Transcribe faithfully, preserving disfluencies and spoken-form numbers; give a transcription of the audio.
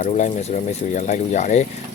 တို့လိုက်မယ်ဆိုတော့မိတ်ဆွေတွေကလိုက်လို့ရတယ်။